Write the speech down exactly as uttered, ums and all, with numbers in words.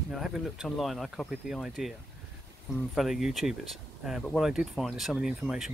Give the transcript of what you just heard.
Now, having looked online, I copied the idea from fellow YouTubers, uh, but what I did find is some of the information.